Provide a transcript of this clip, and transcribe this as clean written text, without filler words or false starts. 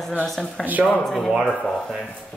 Is the most important thing. Show the waterfall thing.